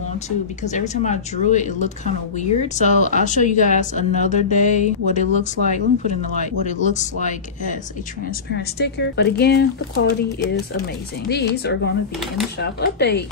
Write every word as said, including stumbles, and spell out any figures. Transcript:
On to, because every time I drew it, it looked kind of weird. So I'll show you guys another day what it looks like. Let me put in the light what it looks like as a transparent sticker. But again, the quality is amazing. These are going to be in the shop update.